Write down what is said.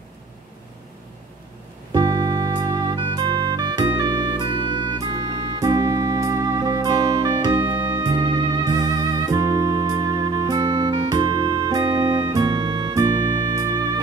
(no speech)